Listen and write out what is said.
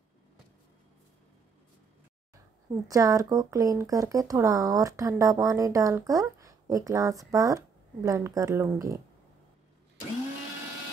Jar को clean करके थोड़ा और ठंडा पानी डालकर एक लास्ट बार ब्लेंड कर लूँगी।